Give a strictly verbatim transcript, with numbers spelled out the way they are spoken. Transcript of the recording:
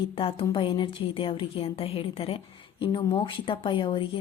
ತುಂಬ ಎನರ್ಜಿ ಇದೆ ಅವರಿಗೆ ಅಂತ ಹೇಳಿದ್ದಾರೆ. ಇನ್ನು ಮೋಕ್ಷಿತ ಪೈ ಅವರಿಗೆ.